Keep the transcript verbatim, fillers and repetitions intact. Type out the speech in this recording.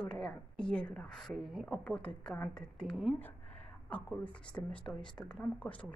Δωρεάν η εγγραφή, οπότε κάντε την. Ακολουθήστε με στο Instagram.